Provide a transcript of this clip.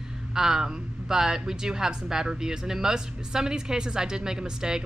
But we do have some bad reviews. And in some of these cases, I did make a mistake.